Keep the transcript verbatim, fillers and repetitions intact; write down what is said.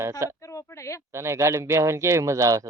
કરવો પડે એમ. તને ગાડીમાં બેસવાની કેવી મજા આવે છે?